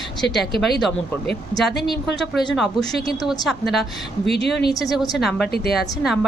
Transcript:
সেটা একেবারেই দমন করবে। যাদের নিমখোলটা প্রয়োজন অবশ্যই কিন্তু হচ্ছে আপনারা ভিডিওর নিচে যে হচ্ছে নাম্বারটি দেওয়া আছে, নাম্বার।